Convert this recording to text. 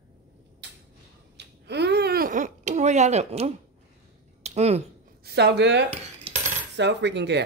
Where y'all look? So good. So freaking good.